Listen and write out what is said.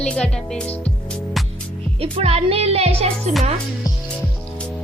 ఉల్లిగడ్డ పేస్ట్. ఇప్పుడు అన్ని వేసేస్తున్నా.